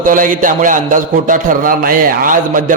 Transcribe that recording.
वर्तवला की त्यामुळे अंदाज खोटा ठरणार नाही. आज मध्य.